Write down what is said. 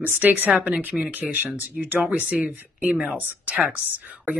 Mistakes happen in communications. You don't receive emails, texts, or you